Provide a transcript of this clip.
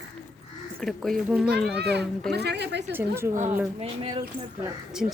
ఇక్కడ కొయ్య బొమ్మల్లాగా ఉంటాయి చెంచు వాళ్ళు. చిన్న.